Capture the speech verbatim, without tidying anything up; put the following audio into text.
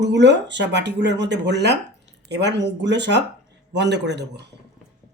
গুড়গুলো সব বাটিগুলোর মধ্যে ভরলাম। এবার মুখগুলো সব বন্ধ করে দেবো।